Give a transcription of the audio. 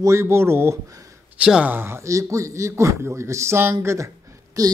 微波炉，加一个一个有一个三个的。第。